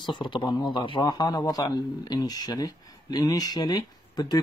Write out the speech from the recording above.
صفر طبعا وضع الراحة لوضع ال initially. ال initially بده.